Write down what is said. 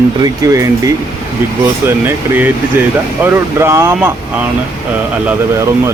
എൻട്രിക്ക് വേണ്ടി big boss തന്നെ create ചെയ്ത ഒരു ഡ്രാമ ആണ്, അല്ലാതെ വേറൊന്നുമല്ല.